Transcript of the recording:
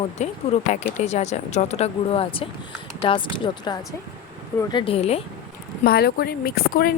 মধ্যে পুরো প্যাকেটে যা যা যতটা গুঁড়ো আছে, ডাস্ট যতটা আছে পুরোটা ঢেলে ভালো করে মিক্স করে।